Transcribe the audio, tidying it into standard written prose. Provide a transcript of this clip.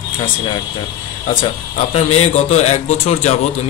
হাসিনা আক্তার। আচ্ছা, আপনার মেয়ে গত এক বছর যাবৎ উনি